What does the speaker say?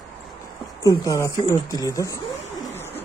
Ön tarafı örtülüdür.